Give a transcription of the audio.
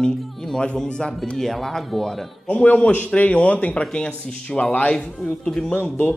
E nós vamos abrir ela agora. Como eu mostrei ontem para quem assistiu a live, o YouTube mandou